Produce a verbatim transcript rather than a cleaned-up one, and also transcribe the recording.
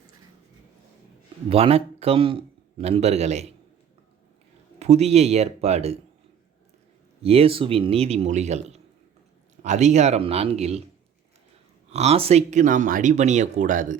வணக்கம் நண்பர்களே. புதிய ஏற்பாடு, இயேசுவின் நீதிமொழிகள் அதிகாரம் நான்கில் ஆசைக்கு நாம் அடிபணியக்கூடாது.